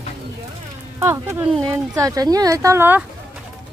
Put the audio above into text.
Ồ, cái nên giờ trở như tao lo.